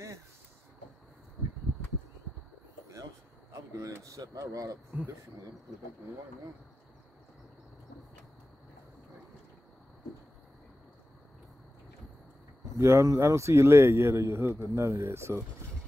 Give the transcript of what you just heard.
Yeah, I was going to set my rod up differently. I'm gonna put it back in the water now. Yeah, I don't see your leg yet or your hook or none of that. So.